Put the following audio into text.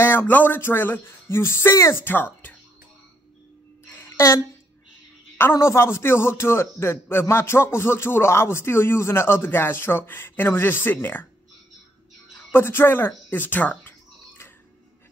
Damn loaded trailer. You see it's tarped. And I don't know if I was still hooked to it, if my truck was hooked to it, or I was still using the other guy's truck and it was just sitting there. But the trailer is tarped.